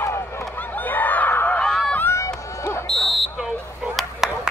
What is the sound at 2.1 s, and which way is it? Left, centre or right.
Run, left.